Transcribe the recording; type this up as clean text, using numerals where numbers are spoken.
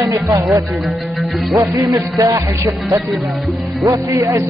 قهوتنا وفي مفتاح شقتنا وفي.